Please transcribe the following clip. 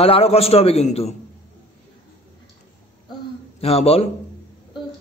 তাহলে আরো কষ্ট হবে কিন্তু। হ্যাঁ বল।